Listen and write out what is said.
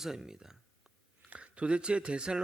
도대체.